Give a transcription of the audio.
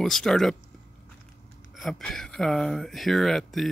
We'll start up here at the